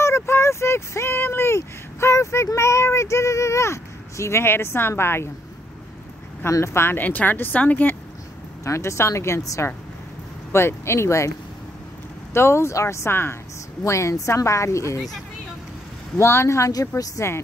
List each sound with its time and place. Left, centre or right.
0.0 s a sound: left
6.4 s speech: left
8.6 s a woman's voice: left
12.4 s a woman's voice: left
16.2 s a woman's voice: left